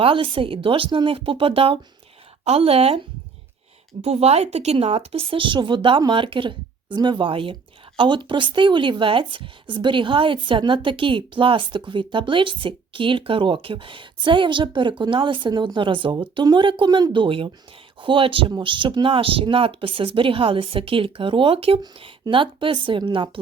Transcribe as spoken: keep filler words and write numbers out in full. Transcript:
І дощ на них попадав. Але бувають такі надписи, що вода маркер змиває. А от простий олівець зберігається на такій пластиковій табличці кілька років. Це я вже переконалася неодноразово. Тому рекомендую. Хочемо, щоб наші надписи зберігалися кілька років, надписуємо на